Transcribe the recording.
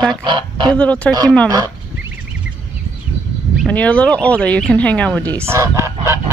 Back, you little turkey mama. When you're a little older, you can hang out with these.